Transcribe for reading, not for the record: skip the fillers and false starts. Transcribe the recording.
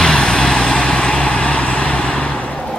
(no speech)